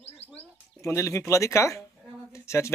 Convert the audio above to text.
Quando ele vir pro lado de cá, se ela tiver